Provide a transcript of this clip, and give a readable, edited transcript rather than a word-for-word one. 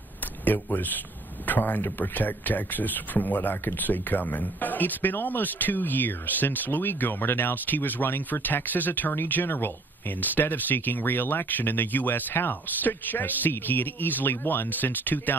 It was trying to protect Texas from what I could see coming. It's been almost 2 years since Louie Gohmert announced he was running for Texas Attorney General instead of seeking re-election in the U.S. House, a seat he had easily won since